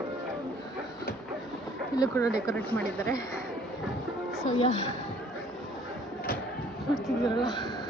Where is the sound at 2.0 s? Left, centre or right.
Centre.